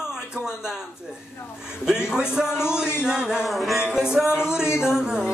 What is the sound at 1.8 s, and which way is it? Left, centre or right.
A man's voice, centre.